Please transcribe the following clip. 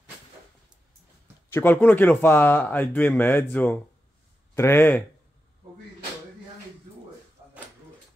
C'è qualcuno che lo fa ai 2,5, 3. Ho visto, le dicono il 2, fanno il 2.